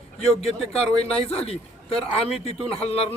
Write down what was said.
योग्य ते कारवाई नाही झाली तर आम्ही तिथून हलणार.